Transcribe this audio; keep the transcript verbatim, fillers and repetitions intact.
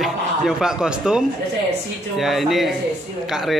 Nyoba kostum. Ya, ini Kak.